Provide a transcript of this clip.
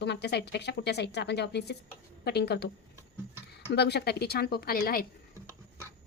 मागच्या साईडपेक्षा पुढच्या साईडचा आपण जेव्हा प्रिन्सेस कटिंग करतो. बघू शकता किती छान पफ आलेला आहे.